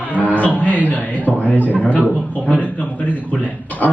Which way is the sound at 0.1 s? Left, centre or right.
Left.